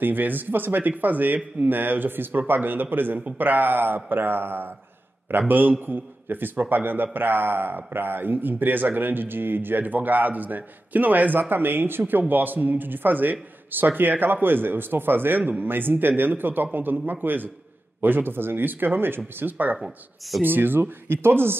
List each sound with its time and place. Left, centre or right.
0.0 s a man's voice: right
19.5 s a man's voice: right
19.8 s speech: centre
20.4 s speech: right